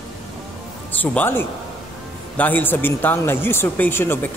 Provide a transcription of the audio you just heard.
Subalit, dahil sa bintang na usurpation of